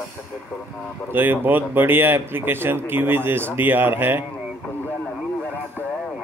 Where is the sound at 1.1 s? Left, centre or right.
Right.